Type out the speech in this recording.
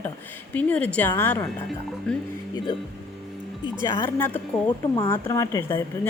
കേട്ടോ. പിന്നെ ഒരു ജാറുണ്ടാക്കാം. ഇത് ഈ ജാറിനകത്ത് കോട്ട് മാത്രമായിട്ട് എഴുതാം. ഇപ്പം.